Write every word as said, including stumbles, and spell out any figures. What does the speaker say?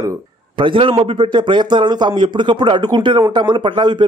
ప్రజలను మభ్యపెట్టే ప్రయత్నాలను తాము ఎప్పటికప్పుడు అడ్డుకుంటూనే ఉంటామని పట్టాభి.